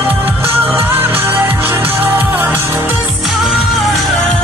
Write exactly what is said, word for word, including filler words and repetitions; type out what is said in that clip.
Will never let you go this time.